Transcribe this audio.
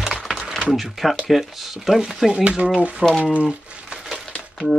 Bunch of cap kits. I don't think these are all from